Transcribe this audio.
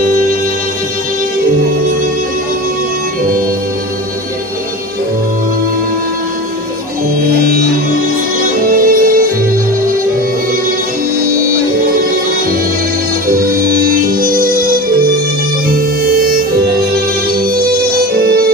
(no speech)